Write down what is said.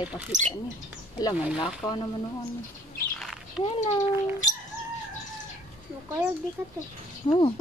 Ipakita niya. Wala, malakaw naman noon. Hello. Mukayag di ka to. Oh.